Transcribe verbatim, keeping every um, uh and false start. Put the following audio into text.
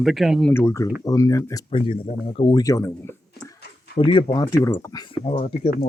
എന്തൊക്കെയാണെന്നൊന്നും ചോദിക്കരുത്, അതൊന്നും ഞാൻ എക്സ്പ്ലെയിൻ ചെയ്യുന്നില്ല, നിങ്ങൾക്ക് ഊഹിക്കാവുന്നേ ഉള്ളൂ. വലിയ പാർട്ടി ഇവിടെ വെക്കും. ആ പാർട്ടിക്കകത്ത്.